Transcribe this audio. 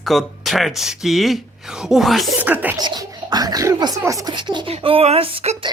Łaskoteczki. Łaskoteczki. A grubas łaskoteczki. Łaskoteczki.